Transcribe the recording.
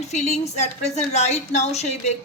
Feelings at present, right now সেই ব্যক্তি।